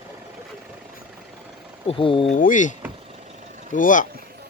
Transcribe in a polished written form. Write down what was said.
โอ้โห ดูอ่ะ